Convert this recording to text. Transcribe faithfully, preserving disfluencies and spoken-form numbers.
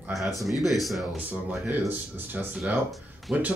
I had some eBay sales, so I'm like, hey, let's, let's test it out. Went to